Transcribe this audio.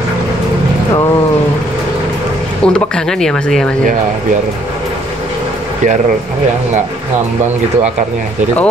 Oh, untuk pegangan ya Mas ya, Mas ya? Ya, biar apa ya, nggak ngambang gitu akarnya. Jadi